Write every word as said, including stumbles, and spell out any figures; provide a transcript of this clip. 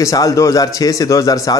साल दो हज़ार छह से दो हज़ार सात।